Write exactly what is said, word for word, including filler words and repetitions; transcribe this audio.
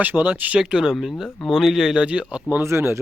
Açmadan çiçek döneminde monilya ilacı atmanızı öneririm.